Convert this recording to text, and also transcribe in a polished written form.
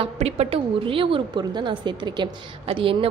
அப்படிப்பட்ட ஒரே ஒரு பொருள் தான் நான் சேர்த்துருக்கேன். அது என்ன?